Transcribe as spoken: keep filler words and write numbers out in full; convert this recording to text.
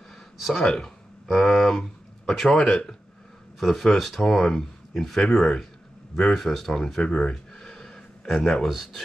So, um, I tried it for the first time in February, very first time in February, and that was